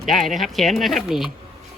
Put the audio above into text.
ได้นะครับ แขนนะครับนี่